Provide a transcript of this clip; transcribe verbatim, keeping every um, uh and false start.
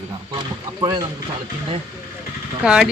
അപ്പോൾ നമുക്ക് അപ്പോഴേ നമുക്ക് ചളുക്കിന്റെ കാടി.